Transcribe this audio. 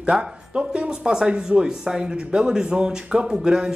Tá? Então temos passagens hoje saindo de Belo Horizonte, Campo Grande,